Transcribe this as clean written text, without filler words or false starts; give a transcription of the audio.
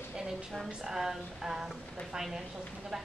And in terms of the financials, can you go back?